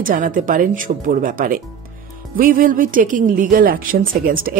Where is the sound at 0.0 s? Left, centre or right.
Right.